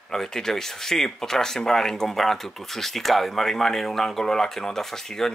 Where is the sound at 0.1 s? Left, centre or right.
Centre.